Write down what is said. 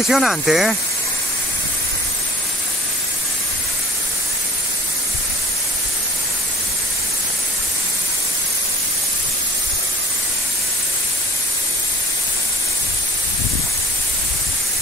Impresionante, ¿eh?